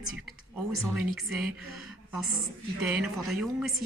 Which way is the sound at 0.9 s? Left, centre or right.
Centre.